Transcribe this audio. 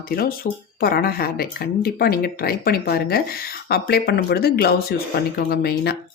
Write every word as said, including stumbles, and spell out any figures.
சூப்பரான hair dye. கண்டிப்பாக நீங்கள் ட்ரை பண்ணி பாருங்கள். அப்ளை பண்ணும்பொழுது க்ளவுஸ் யூஸ் பண்ணிக்கோங்க மெயினாக.